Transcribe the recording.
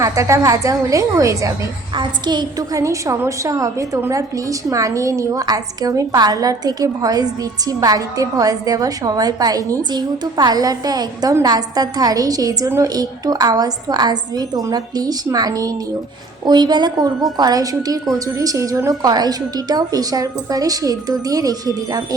মাথাটা ভাজা হলে হয়ে যাবে। আজকে একটুখানি সমস্যা হবে, তোমরা প্লিজ মানিয়ে নিও। আজকে আমি পার্লার থেকে ভয়েস দিচ্ছি, বাড়িতে ভয়েস দেওয়ার সময় পাইনি। যেহেতু পার্লারটা একদম রাস্তার ধারেই, সেই জন্য একটু আওয়াজ তো আসবেই, তোমরা প্লিজ মানিয়ে নিও। ওই বেলা করবো কড়াইশুটির কচুরি, সেই জন্য কড়াইশুটিটাও প্রেশার কুকারে সেদ্ধ দিয়ে রেখে দিলাম।